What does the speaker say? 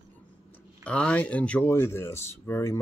I enjoy this very much.